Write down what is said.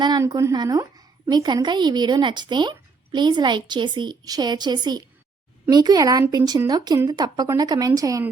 అని అనుకుంటున్నాను. మీకు కనుక ఈ వీడియో నచ్చితే ప్లీజ్ లైక్ చేసి, షేర్ చేసి, మీకు ఎలా అనిపించిందో కింద తప్పకుండా కమెంట్ చేయండి.